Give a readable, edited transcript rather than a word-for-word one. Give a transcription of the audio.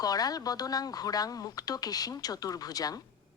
করাল বদনাং ঘোড়াং মুক্তকেশিং চতুর্ভুজাং।